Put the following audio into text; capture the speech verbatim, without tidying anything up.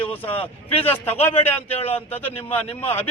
ಫೀಸಸ್ ತಗೋಬೇಡಿ ಅಂತ ಹೇಳುವಂಥದ್ದು ನಿಮ್ಮ ನಿಮ್ಮ ಅಭಿ.